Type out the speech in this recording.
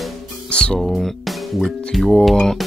So with your